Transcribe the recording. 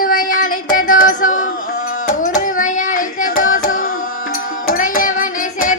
அழைத்த தோஷம், உருவை அழைத்த தோஷம், உடையவனை.